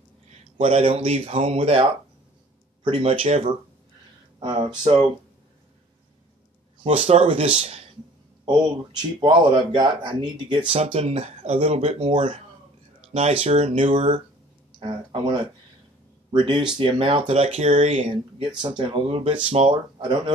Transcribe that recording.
What I don't leave home without, pretty much ever. So we'll start with this old cheap wallet I've got. I need to get something a little bit more nicer, newer. I want to reduce the amount that I carry and get something a little bit smaller. I don't know.